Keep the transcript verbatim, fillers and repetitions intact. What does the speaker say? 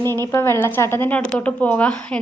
ഇനിയിപ്പോൾ വെള്ളച്ചാട്ടത്തിന്റെ അടുത്തോട്ട് പോകാം.